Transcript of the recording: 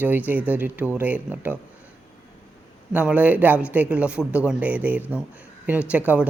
Enjoy ചെയ്തൊരു ടൂറായിരുന്നു കേട്ടോ. നമ്മൾ രാവിലത്തേക്കുള്ള ഫുഡ് കൊണ്ടുപോയതായിരുന്നു. പിന്നെ ഉച്ചക്ക് അവിടെ.